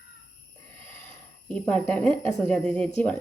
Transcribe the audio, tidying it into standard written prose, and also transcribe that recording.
ഈ പാട്ടാണ് സുജാത ചേച്ചി.